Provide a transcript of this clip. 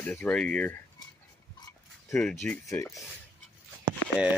This radiator to the Jeep fix. And